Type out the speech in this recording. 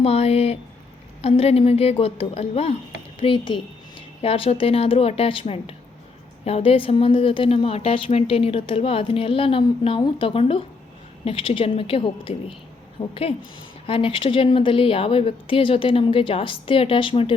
ಮಾಯೆ ಅಂದರೆ ನಿಮಗೆ ಗೊತ್ತು ಅಲ್ವಾ? ಪ್ರೀತಿ, ಯಾರ ಜೊತೆನಾದರೂ ಅಟ್ಯಾಚ್ಮೆಂಟ್, ಯಾವುದೇ ಸಂಬಂಧದ ಜೊತೆ ನಮ್ಮ ಅಟ್ಯಾಚ್ಮೆಂಟ್ ಏನಿರುತ್ತಲ್ವ, ಅದನ್ನೆಲ್ಲ ನಾವು ತಗೊಂಡು ನೆಕ್ಸ್ಟ್ ಜನ್ಮಕ್ಕೆ ಹೋಗ್ತೀವಿ. ಓಕೆ, ಆ ನೆಕ್ಸ್ಟ್ ಜನ್ಮದಲ್ಲಿ ಯಾವ ವ್ಯಕ್ತಿಯ ಜೊತೆ ನಮಗೆ ಜಾಸ್ತಿ ಅಟ್ಯಾಚ್ಮೆಂಟ್.